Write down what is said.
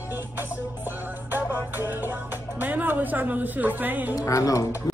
Man, I wish I knew what she was saying. I know.